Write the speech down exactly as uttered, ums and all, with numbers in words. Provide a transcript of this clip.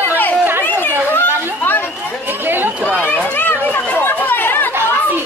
खींच रहा है यार।